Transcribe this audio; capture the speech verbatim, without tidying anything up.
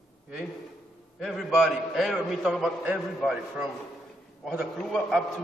Okay? Everybody, every, we talk about everybody from Corda Crua up to.